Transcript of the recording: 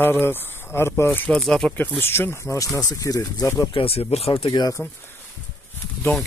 Ariq, arpa shularni zapravka qilish uchun mana shu narsa kerak. Zapravkasiga bir xaltaga yaqin don.